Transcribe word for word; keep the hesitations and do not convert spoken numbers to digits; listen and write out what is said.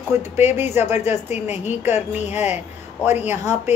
खुद पे भी ज़बरदस्ती नहीं करनी है। और यहाँ पे।